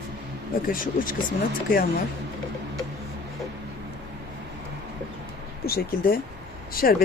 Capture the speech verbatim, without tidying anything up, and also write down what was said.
Bakın şu uç kısmına tıkayan var. Bu şekilde şerbet.